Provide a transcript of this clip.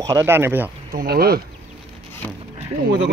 Qhov daj daj ne puas yog?